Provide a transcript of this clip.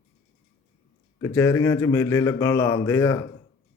کچہریاں چ میلے لگن لاؤندے آ۔